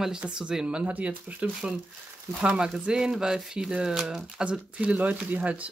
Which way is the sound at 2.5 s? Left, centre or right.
Centre.